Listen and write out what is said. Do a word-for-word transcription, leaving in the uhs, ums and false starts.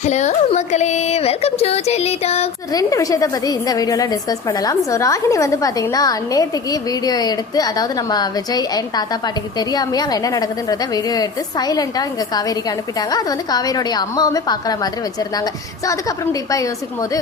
Hello மக்களே, welcome to Selli tax. ரெண்டு விஷயத்தை பற்றி இந்த வீடியோவில் டிஸ்கஸ் பண்ணலாம். ஸோ ராகினி வந்து பார்த்தீங்கன்னா நேற்றுக்கு வீடியோ எடுத்து, அதாவது நம்ம விஜய் அண்ட் தாத்தா பாட்டிக்கு தெரியாமையே அங்கே என்ன நடக்குதுன்றதை வீடியோ எடுத்து சைலண்ட்டாக இங்கே காவேரிக்கு அனுப்பிட்டாங்க. அது வந்து காவேரியோடைய அம்மாவுமே பார்க்குற மாதிரி வச்சிருந்தாங்க. ஸோ அதுக்கப்புறம் டீப்பாக யோசிக்கும் போது.